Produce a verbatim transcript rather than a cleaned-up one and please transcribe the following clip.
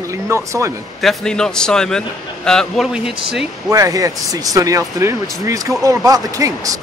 Not Simon. Definitely not Simon. Uh, what are we here to see? We're here to see Sunny Afternoon, which is a musical all about the Kinks.